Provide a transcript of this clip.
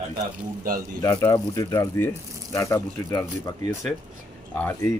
Data বুট ডাল দিয়ে, data বুটের ডাল দিয়ে, ডাটা বুটের ডাল দিয়ে পাকিয়েছে। আর এই